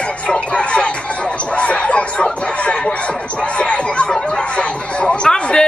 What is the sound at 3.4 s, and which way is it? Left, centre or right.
Chatter, left.